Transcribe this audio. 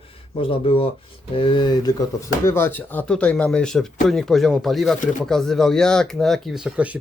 Można było tylko to wsypywać. A tutaj mamy jeszcze czujnik poziomu paliwa, który pokazywał, na jakiej wysokości.